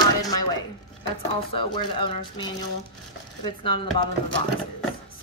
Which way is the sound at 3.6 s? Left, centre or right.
Centre.